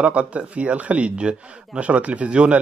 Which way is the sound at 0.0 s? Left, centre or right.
Right.